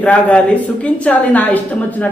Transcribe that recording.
త్రాగాలి, సుఖించాలి, నా ఇష్టం వచ్చినట్టు.